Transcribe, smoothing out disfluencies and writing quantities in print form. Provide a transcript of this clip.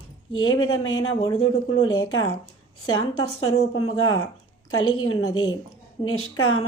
ఏ విధమైన ఒడిదుడుకులు లేక శాంతస్వరూపముగా కలిగి ఉన్నది. నిష్కామ.